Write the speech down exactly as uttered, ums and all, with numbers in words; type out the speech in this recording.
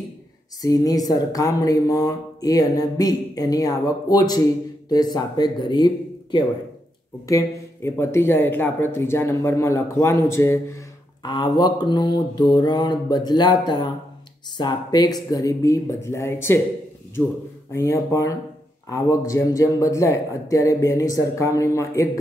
સીની સરખામણીમાં એ અને બી એની આવક ઓછી, તો એ સાપેક્ષ ગરીબ કહેવાય. ઓકે, એ પતી જાય એટલે આપણે ત્રીજા નંબરમાં લખવાનું છે, આવકનું ધોરણ બદલાતા સાપેક્ષ ગરીબી બદલાય છે. જુઓ, અહીંયા પણ આવક જેમ જેમ બદલાય, અત્યારે બેની સરખામણીમાં એક.